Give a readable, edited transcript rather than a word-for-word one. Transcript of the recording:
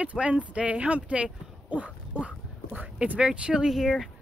It's Wednesday, hump day. Ooh, ooh, ooh. It's very chilly here.